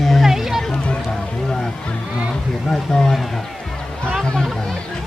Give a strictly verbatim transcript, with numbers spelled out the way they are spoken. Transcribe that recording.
ของเพิ่นก็ถือว่าเป็นหนองเขตร้อยต่อนะครับครับฉะนั้นก็